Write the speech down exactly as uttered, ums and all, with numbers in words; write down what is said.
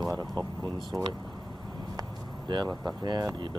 Warkop Kunsoe. Dia letaknya di